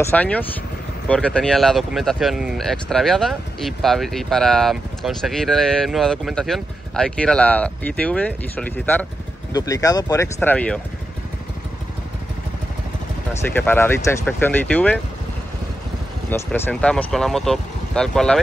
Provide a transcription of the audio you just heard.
2 años porque tenía la documentación extraviada y para conseguir nueva documentación hay que ir a la ITV y solicitar duplicado por extravío. Así que para dicha inspección de ITV nos presentamos con la moto tal cual la